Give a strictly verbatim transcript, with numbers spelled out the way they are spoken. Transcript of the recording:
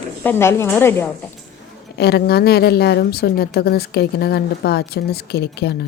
അപ്പം എന്തായാലും ഞങ്ങൾ റെഡി ആവട്ടെ. ഇറങ്ങാൻ നേരം എല്ലാവരും സുന്നത്തൊക്കെ നിസ്കരിക്കണ കണ്ട് പാച്ചു നിസ്കരിക്കുകയാണ്.